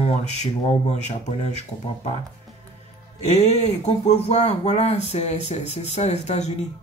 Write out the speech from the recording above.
En chinois ou en japonais, je comprends pas. Et qu'on peut voir, voilà, c'est ça les États-Unis.